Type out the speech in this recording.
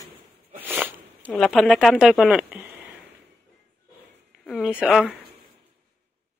Laphan ta kam toi pono. Ni so.